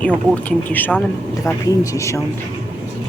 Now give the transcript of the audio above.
I ogórkiem kiszonym 2,50.